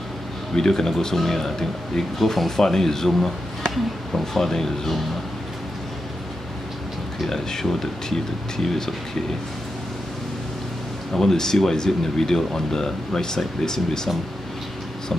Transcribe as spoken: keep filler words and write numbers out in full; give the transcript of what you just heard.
Video cannot go so near. I think you go from far, then you zoom. No? From far, then you zoom. No? Okay, I show the teeth. The teeth is okay. I want to see what is it in the video on the right side. There seems to be some, some.